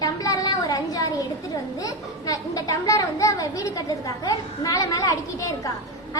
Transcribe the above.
டம்ளர்லாம் ஒரு 5-6 எடுத்துட்டு வந்து இந்த டம்ளரை வந்து அவ வீடு கட்டுறதுக்காக மேலே மேலே அடுக்கிட்டே இருக்கா.